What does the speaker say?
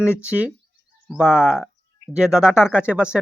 নিচ্ছি বা যে দাদাটার কাছে বা।